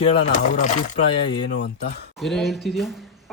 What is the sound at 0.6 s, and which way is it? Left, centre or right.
Speech, left.